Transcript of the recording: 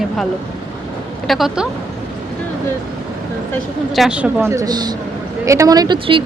ভালো। এটা কত? 450। এটা মনে হয় একটু থ্রি।